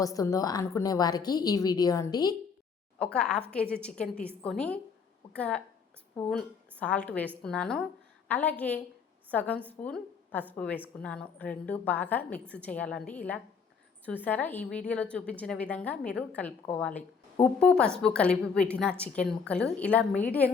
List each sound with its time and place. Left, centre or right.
0.0 s a woman's voice: centre
3.0 s a woman's voice: centre